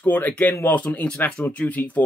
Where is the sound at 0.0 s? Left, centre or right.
Left.